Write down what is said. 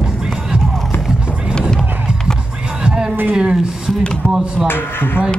Emil switch boardslide to fakie.